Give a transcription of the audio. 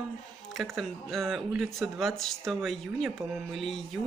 Как там, улицу 26 июня, по-моему, или июля.